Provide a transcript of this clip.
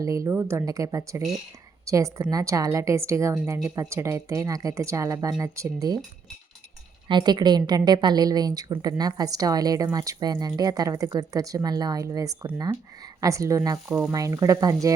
పల్లీలు దొండకాయ పచ్చడి చేస్తున్నా. చాలా టేస్టీగా ఉందండి పచ్చడి అయితే, నాకైతే చాలా బాగా నచ్చింది. అయితే ఇక్కడ ఏంటంటే పల్లీలు వేయించుకుంటున్నా. ఫస్ట్ ఆయిల్ వేయడం మర్చిపోయానండి, ఆ తర్వాత గుర్తొచ్చి మళ్ళీ ఆయిల్ వేసుకున్నా. అసలు నాకు మైండ్ కూడా పనిచేయ.